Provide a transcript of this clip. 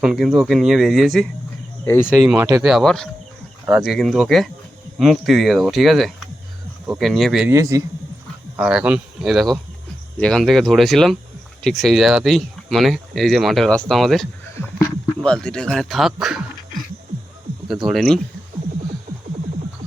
এখন কিন্তু ওকে নিয়ে বেরিয়েছি এই সেই মাঠেতে আবার। আর আজকে কিন্তু ওকে মুক্তি দিয়ে দেবো, ঠিক আছে? ওকে নিয়ে বেরিয়েছি। আর এখন এই দেখো, যেখান থেকে ধরেছিলাম ঠিক সেই জায়গাতেই, মানে এই যে মাঠের রাস্তা আমাদের। বালতিটা এখানে থাক, ওকে ধরে নিই।